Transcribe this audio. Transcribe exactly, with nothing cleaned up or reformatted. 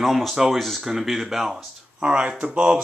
Almost always is gonna be the ballast. All right, the bulbs.